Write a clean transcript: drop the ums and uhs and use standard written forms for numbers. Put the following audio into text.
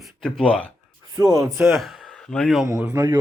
тепла. Все, це на ньому знайомо.